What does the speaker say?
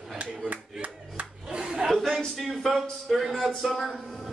I hate when we do that. But thanks to you folks during that summer,